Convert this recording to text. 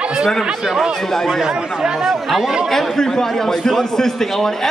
أصل أنا مش سامع الصوت كويس وأنا على المسرح. I want everybody, I'm still insisting, I want.